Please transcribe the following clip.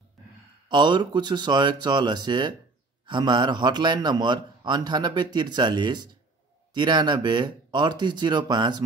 और कुछु सहयोग चहलसे हमार हटलाइन नम्बर 9843933805।